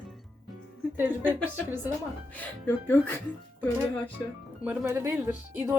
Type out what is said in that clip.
Tecrübe etmiş gibisin ama. Yok yok. Tövbe haşa. Umarım öyle değildir. İdol.